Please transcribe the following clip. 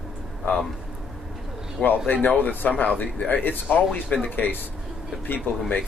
Well, they know that somehow it's always been the case that people who make